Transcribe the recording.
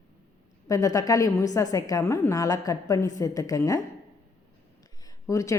இப்போ இந்த தக்காளியை முழுசாக சேர்க்காம நாலாக கட் பண்ணி சேர்த்துக்கங்க. உரிச்சு.